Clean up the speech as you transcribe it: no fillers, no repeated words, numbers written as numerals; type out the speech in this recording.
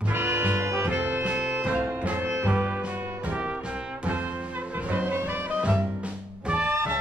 (no speech)